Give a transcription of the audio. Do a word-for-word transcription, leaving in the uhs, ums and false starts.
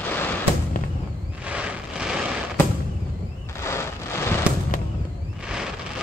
(no speech)